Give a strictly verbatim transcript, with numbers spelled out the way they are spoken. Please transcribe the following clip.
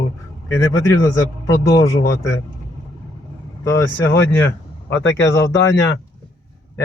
І не потрібно це продовжувати. То сьогодні отаке завдання.